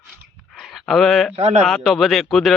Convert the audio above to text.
હવે આ તો બધે કુદરત.